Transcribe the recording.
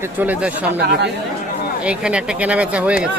চলে যায় সামনের দিকে। এইখানে একটা কেনা বেচা হয়ে গেছে।